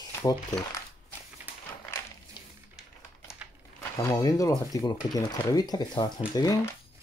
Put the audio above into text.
Póster. Estamos viendo los artículos que tiene esta revista, que está bastante bien.